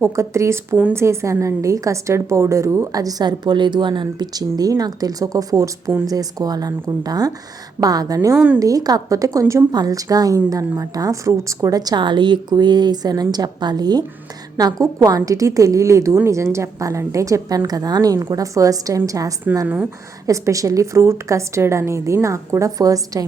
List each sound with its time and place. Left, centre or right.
0.0 s a woman's voice: right
2.9 s a woman's voice: right
17.7 s a woman's voice: right
19.6 s speech: centre
20.2 s a woman's voice: right